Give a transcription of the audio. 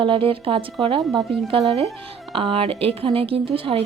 কালারের কাজ করা বা পিঙ্ক কালারের। আর এখানে কিন্তু শাড়ি।